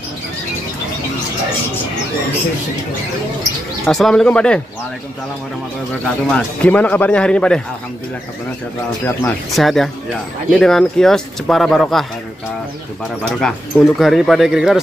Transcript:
Assalamualaikum Pak De. Waalaikumsalam warahmatullahi wabarakatuh, Mas. Gimana kabarnya hari ini Pak De? Alhamdulillah kabarnya sehat walafiat, Mas. Sehat ya? Ya. Ini dengan kios Jepara Barokah. Barokah, Jepara Barokah. Untuk hari ini Pak De, kira-kira ada